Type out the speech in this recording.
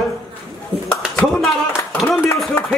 छगू नारा हानं मेगु छगू थ्वय्।